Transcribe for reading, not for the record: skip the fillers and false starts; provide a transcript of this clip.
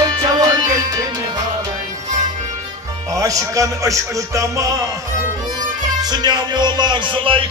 چٮ۪وان گٔے کٔمۍ حالے۔ عاشقن عشق طمع، ژھٕنیا مولا زلیخا۔